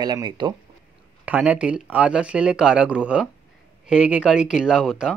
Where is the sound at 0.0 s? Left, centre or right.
Centre.